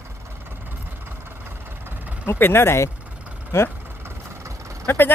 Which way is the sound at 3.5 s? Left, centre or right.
Left.